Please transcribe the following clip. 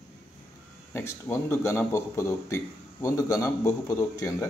Next, ಒಂದು ಘನ ಬಹುಪದೋಕ್ತಿ. ಒಂದು ಘನ ಬಹುಪದೋಕ್ತಿ ಅಂದರೆ